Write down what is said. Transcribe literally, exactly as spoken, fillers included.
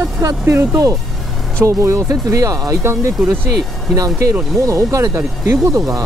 使ってると消防用設備は傷んでくるし、避難経路に物を置かれたりっていうことが。